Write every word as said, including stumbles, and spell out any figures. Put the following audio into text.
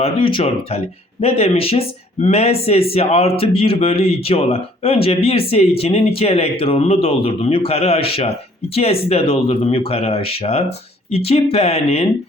Vardı? üç orbitali. Ne demişiz? M S'si artı bir bölü iki olan. Önce bir S ikinin iki elektronunu doldurdum. Yukarı aşağı. iki S'i de doldurdum yukarı aşağı. iki P'nin